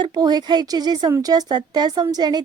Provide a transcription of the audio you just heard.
तर पोहे खायचे जे चमचे असतात त्या चमच्याने.